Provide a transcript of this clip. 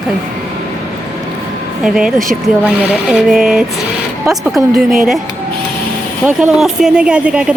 Bakalım. Evet, ışıklı olan yere. Evet. Bas bakalım düğmeye de. Bakalım Asya'ya ne gelecek arkadaşlar.